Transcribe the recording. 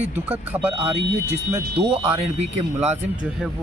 दुखद खबर आ रही है जिसमें दो R&B के मुलाजिम जो है वो।